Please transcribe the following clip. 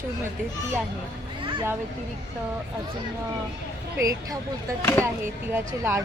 मिळते ती आहे. या व्यतिरिक्त अजून पेठा बोलतात ते आहे, तिळाचे लाडू.